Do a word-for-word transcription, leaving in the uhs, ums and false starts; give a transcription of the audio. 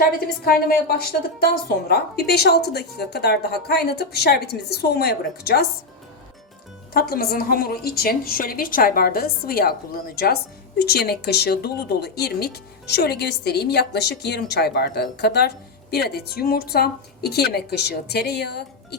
Şerbetimiz kaynamaya başladıktan sonra bir beş altı dakika kadar daha kaynatıp şerbetimizi soğumaya bırakacağız. Tatlımızın hamuru için şöyle bir çay bardağı sıvı yağ kullanacağız. üç yemek kaşığı dolu dolu irmik. Şöyle göstereyim, yaklaşık yarım çay bardağı kadar. bir adet yumurta, iki yemek kaşığı tereyağı,